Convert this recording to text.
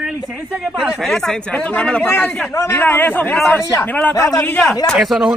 Licencia, ¿qué pasa? ¿Qué licencia? Tú dame la licencia. Mira eso, mira la tablilla. Eso no es.